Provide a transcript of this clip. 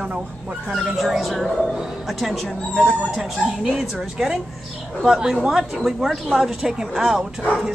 Don't know what kind of injuries or attention, medical attention he needs or is getting, but we weren't allowed to take him out of his.